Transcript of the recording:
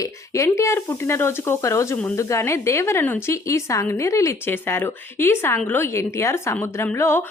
ఎన్టీఆర్ పుట్టినరోజుకు ఒక రోజు ముందుగానే దేవర నుంచి ఈ సాంగ్ ని రిలీజ్ చేశారు. ఈ సాంగ్ లో ఎన్టీఆర్ సముద్రంలో